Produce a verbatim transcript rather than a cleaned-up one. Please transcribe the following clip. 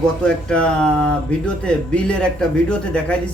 গত একটা ভিডিওতে, বিলের একটা ভিডিওতে দেখাই দিছি।